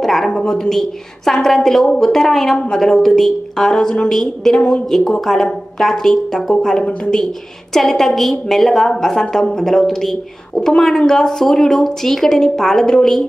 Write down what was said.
ప్రారంభమవుతుంది. సంక్రాంతిలో ఉత్తరాయణం మొదలవుతుంది. ఆ రోజు నుండి దినము ఎక్కువ కాలం, రాత్రి తక్కువ కాలం ఉంటుంది. చలి తగ్గి మెల్లగా వసంతం మొదలవుతుంది. ఉపమానంగా సూర్యుడు చీకటిని పాలద్రోలి.